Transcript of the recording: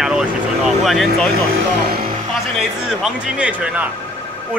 路的时阵哦，忽然间走一走之后，发现了一只黄金猎犬啊。